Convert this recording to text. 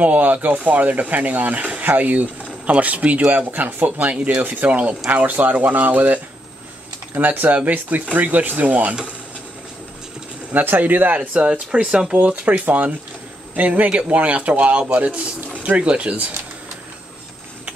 Will go farther depending on how much speed you have, what kind of foot plant you do, if you throw in a little power slide or whatnot with it. And that's basically three glitches in one. And that's how you do that. It's pretty simple. It's pretty fun. And it may get boring after a while, but it's three glitches.